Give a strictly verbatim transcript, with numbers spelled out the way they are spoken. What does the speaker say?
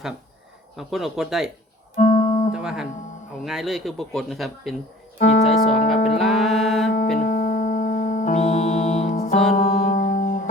ครับ บางคนเอากดได้ แต่ว่าหันเอาง่ายเลยคือปรากฏนะครับ เป็นขีดสายสองครับเป็นลาเป็น มี ซอน